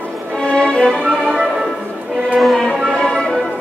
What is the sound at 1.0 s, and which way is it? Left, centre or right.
Music, centre.